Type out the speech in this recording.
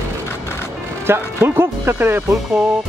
자, 볼콕 부탁드려요. 볼콕.